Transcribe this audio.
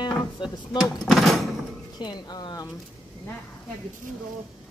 So the smoke can not have your food off.